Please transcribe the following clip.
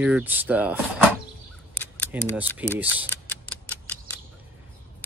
Weird stuff in this piece.